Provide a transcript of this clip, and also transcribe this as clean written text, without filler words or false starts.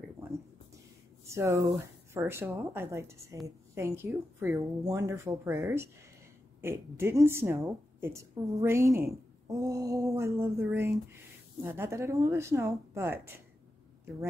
Everyone. So first of all, I'd like to say thank you for your wonderful prayers. It didn't snow, it's raining. Oh, I love the rain. Not that I don't love the snow, but the rain.